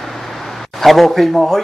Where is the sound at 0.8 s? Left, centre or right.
Centre.